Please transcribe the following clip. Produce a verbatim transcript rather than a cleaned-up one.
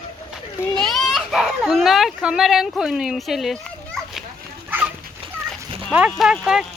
Ne? Bunlar kameran koyunuymuş Elif. Bak bak bak.